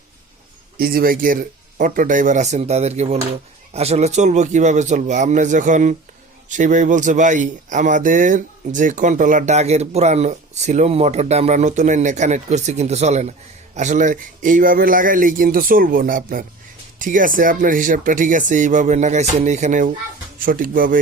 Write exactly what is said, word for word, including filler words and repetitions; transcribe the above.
Easy বাইকের auto driver আছেন তাদেরকে বলবো, আসলে চলবো কিভাবে চলবো? আপনি যখন সেই ভাই বলছে, ভাই আমাদের যে কন্ট্রোলারটা আগের পুরানো ছিল, মোটরটা আমরা নতুন এনে কানেক্ট করছি, কিন্তু চলে না। আসলে এইভাবে লাগাইলেই কিন্তু চলবো না আপনার। ঠিক আছে, আপনার হিসাবটা ঠিক আছে, এইভাবে লাগাইছেন, এখানেও সঠিকভাবে।